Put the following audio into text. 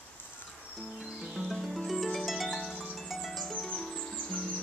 (no speech)